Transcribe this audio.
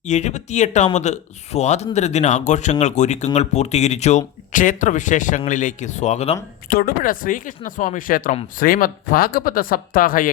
78-ാമത് സ്വാതന്ത്ര്യദിനാഘോഷങ്ങൾക്ക് ഒരുക്കങ്ങൾ പൂർത്തീകരിച്ചു. ക്ഷേത്രവിശേഷങ്ങളിലേക്ക് സ്വാഗതം. തൊടുപുഴ ശ്രീകൃഷ്ണസ്വാമി ക്ഷേത്രം ശ്രീമദ് ഭാഗവത സപ്താഹ.